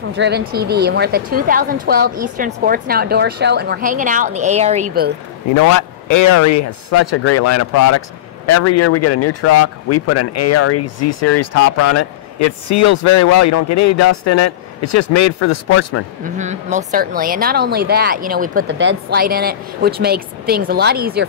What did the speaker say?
From DrivenTV, and we're at the 2012 Eastern Sports and Outdoor Show, and we're hanging out in the ARE booth. You know what? ARE has such a great line of products. Every year we get a new truck, we put an ARE Z-Series topper on it. It seals very well, you don't get any dust in it. It's just made for the sportsman. Mm-hmm, most certainly. And not only that, you know, we put the bed slide in it, which makes things a lot easier.